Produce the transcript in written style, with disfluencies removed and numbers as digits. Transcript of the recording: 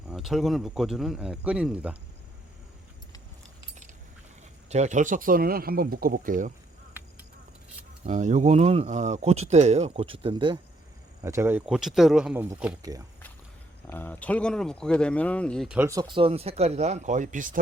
철근을 묶어주는 끈입니다. 제가 결석선을 한번 묶어 볼게요. 요거는 고추대예요. 고추대인데 제가 이 고추대로 한번 묶어 볼게요. 철근으로 묶게 되면은 이 결석선 색깔이랑 거의 비슷하게.